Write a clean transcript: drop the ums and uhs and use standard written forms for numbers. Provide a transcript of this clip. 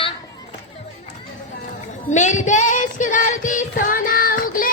मेरी देश की धरती सोना उगले.